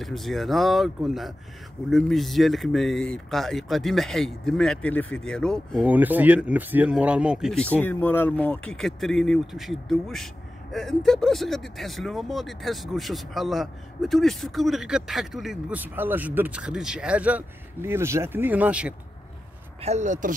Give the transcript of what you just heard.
مزيانه، يكون و le muscle ديالك ما يبقى ديما حي، ديما يعطي l'effet ديالو. ونفسيا، نفسيا، moralement كي كيكون؟ نفسيا، moralement، كي كتريني وتمشي تدوش، انت براسك غادي تحس le moment غادي تحس تقول شو سبحان الله، ما توليش تفكر ولا غير كتضحك، تولي تقول سبحان الله شو درت، خديت شي حاجة اللي رجعتني ناشط بحال ترجع.